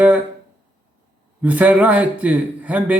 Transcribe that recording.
Müferrah etti. Hem